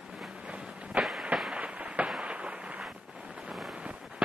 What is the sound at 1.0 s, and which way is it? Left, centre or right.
Fireworks, right.